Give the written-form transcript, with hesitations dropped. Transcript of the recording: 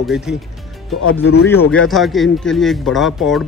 हो गई थी, तो अब ज़रूरी हो गया था कि इनके लिए एक बड़ा पॉट।